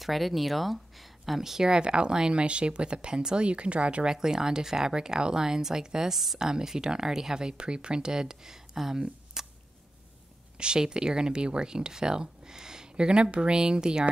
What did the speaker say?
Threaded needle. Here I've outlined my shape with a pencil. You can draw directly onto fabric outlines like this if you don't already have a pre-printed shape that you're going to be working to fill. You're going to bring the yarn